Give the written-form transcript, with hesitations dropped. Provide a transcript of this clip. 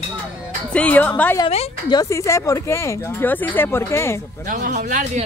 Sí, yo, vaya, ve, yo sí sé por qué. Yo sí sé por qué. Vamos a hablar,